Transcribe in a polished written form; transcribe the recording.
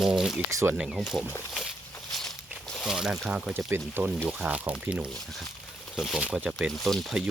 โมงอีกส่วนหนึ่งของผม ก็ด้านข้างก็จะเป็นต้นยูคาของพี่หนูนะครับ ส่วนผมก็จะเป็นต้นพะยุ